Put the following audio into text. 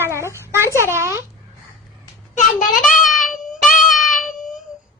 കാണിച്ചു തരേ.